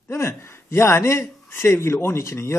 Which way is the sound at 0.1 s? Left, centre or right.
Left.